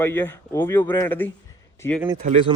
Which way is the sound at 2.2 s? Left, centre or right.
Right.